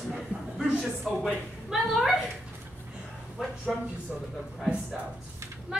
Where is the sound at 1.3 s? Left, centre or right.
Centre.